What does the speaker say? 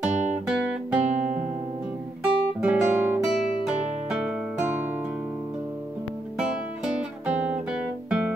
(no speech)